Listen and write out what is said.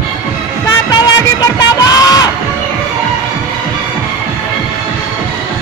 Satu lagi pertama.